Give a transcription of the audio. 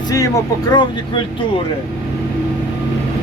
Сіємо покровні культури.